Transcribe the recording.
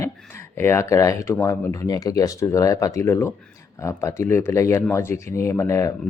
এয়া কেৰাহীটো মই ধুনীয়াকৈ গেছটো জ্বলাই পাতি ল'লোঁ। পাতি লৈ পেলাই ইয়াত মই যিখিনি মানে।